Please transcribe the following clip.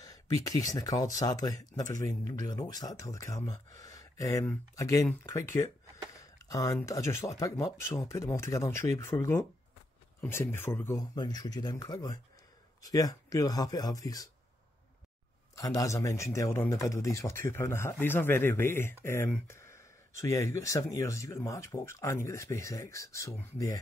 Wee crease in the card, sadly. Never really, really noticed that till the camera. Again, quite cute. And I just thought I'd pick them up, so I'll put them all together and show you before we go. I'm saying before we go, I even showed you them quickly. So yeah, really happy to have these. And as I mentioned earlier on in the video, these were £2 a hat. These are very weighty. So yeah, you've got 70 years, you've got the Matchbox, and you've got the SpaceX. So yeah.